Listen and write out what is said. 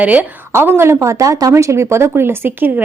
அவங்களும் பார்த்தா தமிழ்ச்செல்வி புதக்குழியில சிக்கியிருக்கிற.